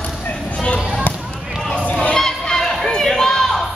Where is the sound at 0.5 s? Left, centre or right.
Left.